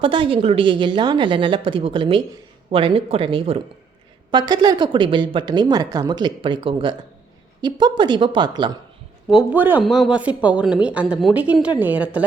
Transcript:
அப்போ தான் எங்களுடைய எல்லா நல்ல நல்ல பதிவுகளுமே உடனுக்குடனே வரும். பக்கத்தில் இருக்கக்கூடிய பெல் பட்டனை மறக்காமல் கிளிக் பண்ணிக்கோங்க. இப்போ பதிவை பார்க்கலாம். ஒவ்வொரு அமாவாசை பௌர்ணமி அந்த முடிகின்ற நேரத்தில்.